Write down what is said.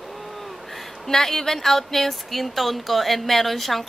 Na even out niya yung skin tone ko and meron siyang